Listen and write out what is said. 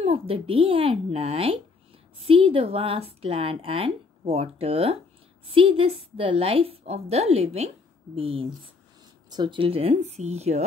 Of the day and night, see the vast land and water, see this the life of the living beings. So children, see here.